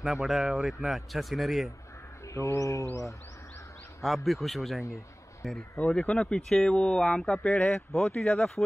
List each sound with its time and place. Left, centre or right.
0.0 s a man's voice: centre
2.3 s mantra: left
4.0 s a man's voice: centre
4.9 s a sound: centre
5.9 s speech: centre